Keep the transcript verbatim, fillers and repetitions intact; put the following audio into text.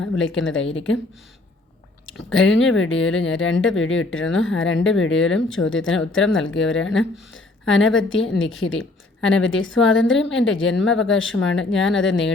വിളിക്കുന്നതായിരിക്കും. കഴിഞ്ഞ വീഡിയോയിൽ ഞാൻ രണ്ട് വീഡിയോ ഇട്ടിരുന്നു. ആ രണ്ട് വീഡിയോയിലും ചോദ്യത്തിന് ഉത്തരം നൽകിയവരാണ്. അനവദ്യ നിഖിതി. അനവധി: സ്വാതന്ത്ര്യം എന്റെ ജന്മാവകാശമാണ്. ഞാനത് നേടി.